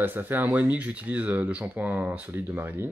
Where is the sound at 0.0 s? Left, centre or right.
Right.